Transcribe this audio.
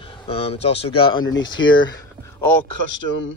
It's also got underneath here all custom.